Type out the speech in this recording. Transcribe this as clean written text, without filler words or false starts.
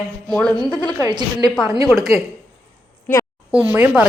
മോൾ എന്തെങ്കിലും കഴിച്ചിട്ടുണ്ടെങ്കിൽ പറഞ്ഞു കൊടുക്ക്. ഞാൻ ഉമ്മയും പറഞ്ഞു.